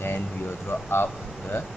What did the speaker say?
Then we will draw out the